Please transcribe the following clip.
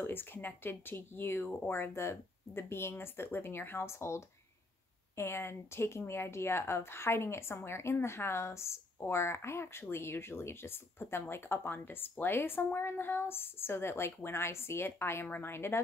Is connected to you or the beings that live in your household, and taking the idea of hiding it somewhere in the house, or I actually usually just put them like up on display somewhere in the house so that like when I see it, I am reminded of.